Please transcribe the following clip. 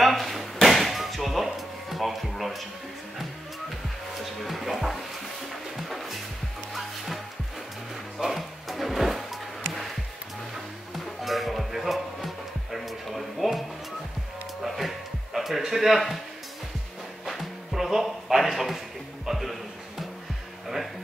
치워서 mount로 올라와 주시면 되겠습니다. 다시 보여드릴게요. 그래서 클라이머 가드에서 발목을 잡아주고 라펠 최대한 풀어서 많이 잡을 수 있게 만들어주면 좋습니다. 그 다음에.